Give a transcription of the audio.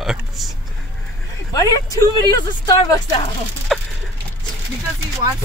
Why do you have two videos of Starbucks now? Because he wants.